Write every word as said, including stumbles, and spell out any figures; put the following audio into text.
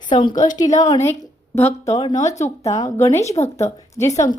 संकष्टीला अनेक भक्त न चुकता गणेश भक्त जे संक.